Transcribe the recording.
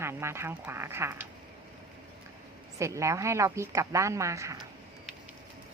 านมาทางขวาค่ะ เสร็จแล้วให้เราพลิกกลับด้านมาค่ะ